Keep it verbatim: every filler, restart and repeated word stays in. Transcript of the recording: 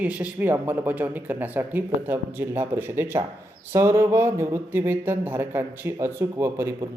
यशस्वी अंमलबजावणी करण्यासाठी प्रथम जिल्हा परिषदेच्या सर्व निवृत्तीवेतन धारकांची अचूक व परिपूर्ण.